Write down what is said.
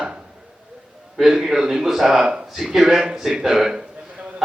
ವೇದಿಕೆಗಳು ನಿಮಗೂ ಸಹ ಸಿಕ್ಕಿವೆ, ಸಿಗ್ತವೆ.